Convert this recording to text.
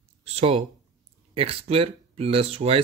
So x square plus y.